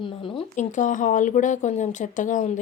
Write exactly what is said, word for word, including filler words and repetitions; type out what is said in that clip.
ఇంకా హాల్ కూడా కొంచెం చెత్తగా ఉంది.